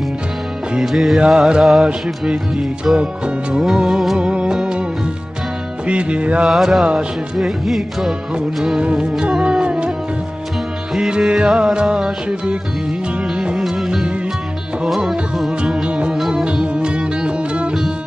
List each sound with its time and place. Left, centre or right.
0.7 s music: centre
1.1 s music: centre
4.2 s music: centre
5.9 s music: right
6.4 s music: centre
8.7 s music: centre
11.0 s music: centre
13.6 s music: centre
15.0 s music: centre
15.6 s music: centre
16.2 s music: centre
16.4 s music: centre